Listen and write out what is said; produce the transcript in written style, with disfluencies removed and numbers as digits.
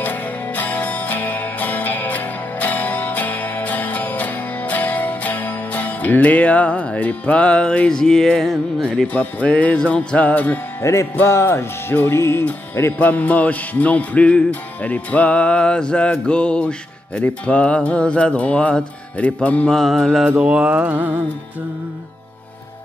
Léa, elle est parisienne, elle est pas présentable, elle est pas jolie, elle est pas moche non plus, elle est pas à gauche, elle est pas à droite, elle est pas maladroite.